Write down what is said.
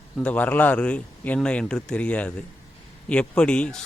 இந்த வரலாறு என்ன என்று தெரியாது. எப்படி?